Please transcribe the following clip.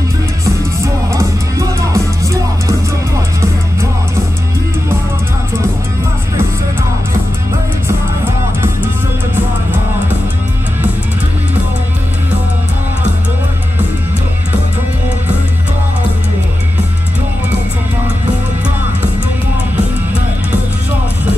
Thinks he's smart. You're not smart, but you're much get caught. You are a catalog, plastics and art. They try hard, you say you try hard. Me, oh, me, oh, my boy. You look like a walking die, boy. You're not a man, you're a man. You're one big necklace sausage.